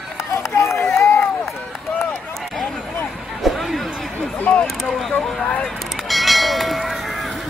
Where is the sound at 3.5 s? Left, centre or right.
Centre.